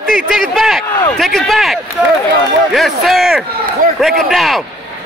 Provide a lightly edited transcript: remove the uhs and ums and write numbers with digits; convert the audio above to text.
Take it back. Take it back. Yes, sir. Break him down.